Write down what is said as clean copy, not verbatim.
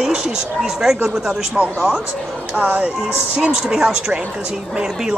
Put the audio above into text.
He's very good with other small dogs. He seems to be house trained because he made a beeline.